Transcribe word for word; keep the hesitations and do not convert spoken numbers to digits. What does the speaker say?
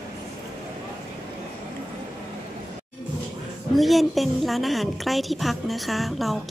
มื้อเย็นเป็นร้านอาหารใกล้ที่พักนะคะ เรา